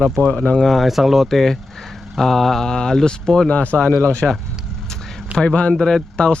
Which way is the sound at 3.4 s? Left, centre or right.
Left.